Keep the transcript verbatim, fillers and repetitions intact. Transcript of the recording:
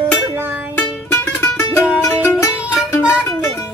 Lại về đi anh bên.